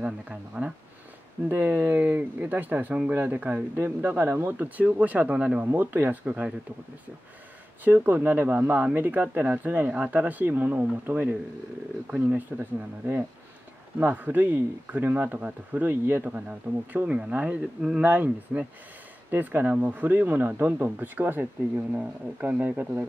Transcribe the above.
段で買えるのかな。で、下手したらそんぐらいで買える。で、だからもっと中古車となればもっと安く買えるってことですよ。中古になれば、まあアメリカってのは常に新しいものを求める国の人たちなので、まあ古い車とかと古い家とかになるともう興味がないんですね。ですからもう古いものはどんどんぶち壊せっていうような考え方だ。